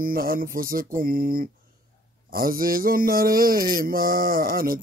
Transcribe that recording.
أنفسكم عزيز عليه ما.